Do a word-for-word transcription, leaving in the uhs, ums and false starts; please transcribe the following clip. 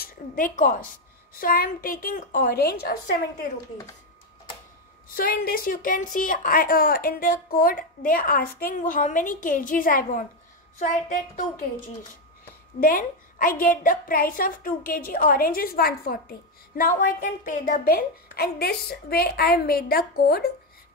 They cost. So I am taking orange of seventy rupees. So in this you can see I, uh, in the code they are asking how many kgs I want. So I take two kilograms. Then I get the price of two kilograms orange is one forty. Now I can pay the bill, and this way I made the code.